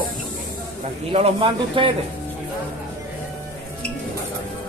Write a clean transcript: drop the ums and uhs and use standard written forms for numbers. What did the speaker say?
Tranquilo los mando ustedes.